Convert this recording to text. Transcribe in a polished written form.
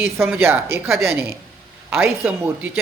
समजा एखाद्याने आईसमोर तिच्या.